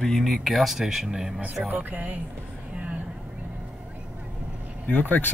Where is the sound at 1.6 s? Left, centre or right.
Right.